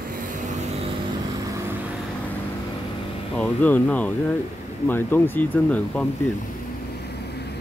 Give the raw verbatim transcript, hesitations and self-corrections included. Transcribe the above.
好热闹，现在买东西真的很方便。